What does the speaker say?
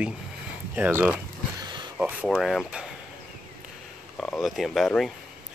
It has a 4 amp lithium battery.